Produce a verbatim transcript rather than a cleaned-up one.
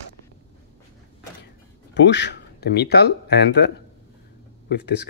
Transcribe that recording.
Push the metal and with this.